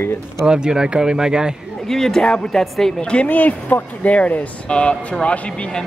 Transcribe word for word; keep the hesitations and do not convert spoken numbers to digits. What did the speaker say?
I loved you and iCarly, my guy. Give me a dab with that statement. Give me a fucking, there it is. Uh, Taraji P. Henson.